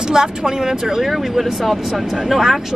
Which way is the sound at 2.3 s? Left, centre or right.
Centre.